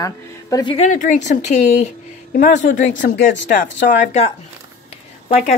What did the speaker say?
But if you're going to drink some tea, you might as well drink some good stuff. So I've got, like I